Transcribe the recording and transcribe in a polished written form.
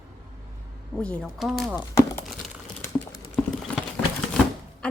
หวีแล้วก็